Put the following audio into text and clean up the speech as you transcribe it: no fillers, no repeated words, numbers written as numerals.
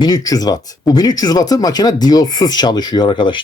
1300 watt. Bu 1300 wattı makine diyotsuz çalışıyor arkadaşlar.